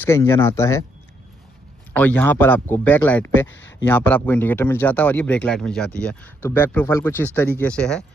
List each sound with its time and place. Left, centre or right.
0.0 s speech: centre
2.0 s speech: centre
3.4 s speech: left
3.8 s speech: centre